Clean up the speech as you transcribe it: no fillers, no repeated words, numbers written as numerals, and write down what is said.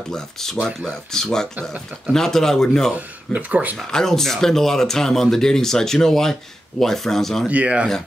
Left, swipe left, swipe left. Not that I would know. Of course not. I don't spend a lot of time on the dating sites. You know why? Wife frowns on it. Yeah.